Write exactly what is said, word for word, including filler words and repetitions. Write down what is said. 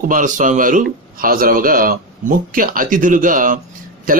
కుమారస్వామి వారు హాజరవగా, ముఖ్య అతిథులుగా.